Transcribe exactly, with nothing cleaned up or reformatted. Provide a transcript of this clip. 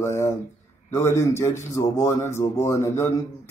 Yami. Lokho lingitshela ukuthi lizobona lizobona.